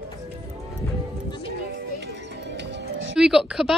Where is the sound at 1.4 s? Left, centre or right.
Right.